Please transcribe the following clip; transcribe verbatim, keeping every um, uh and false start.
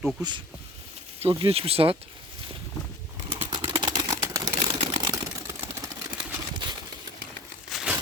Dokuz. Çok geç bir saat.